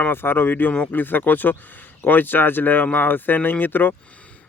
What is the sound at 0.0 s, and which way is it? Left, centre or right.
Speech, left.